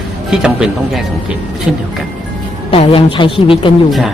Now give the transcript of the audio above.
ที่จำเป็นต้องแยกสังเกตเช่นเดียวกัน แต่ยังใช้ชีวิตกันอยู่ ใช่